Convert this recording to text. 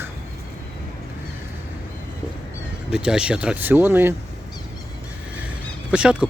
Дитячі атракціони. Спочатку